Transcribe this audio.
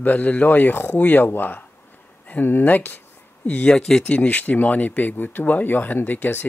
بە لای خۆیەوە نەک یەکێتی نیشتیمانی پێگوتووە یا هەندێک کەسی.